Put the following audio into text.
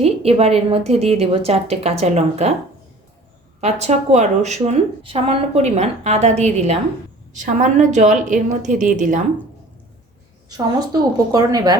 এবার এর মধ্যে দিয়ে দেব 4টে কাঁচা লঙ্কা, 5-6 কোয়া রসুন, সামান্য পরিমাণ আদা দিয়ে দিলাম, সামান্য জল এর মধ্যে দিয়ে দিলাম। সমস্ত উপকরণ এবার